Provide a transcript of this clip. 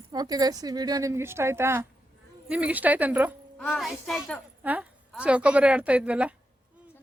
Okay guys, ಈ video ನಿಮ್ಗೆ ಇಷ್ಟ ಆಯ್ತಾ? ನಿಮ್ಗೆ ಇಷ್ಟ ಆಯ್ತನ್ರು? ಇಷ್ಟ ಆಯ್ತು. ಹಾಂ, ಚೌಕೊಬರಿ ಆಡ್ತಾ ಇದ್ವಲ್ಲ.